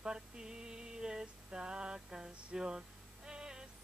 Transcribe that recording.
Compartir esta canción.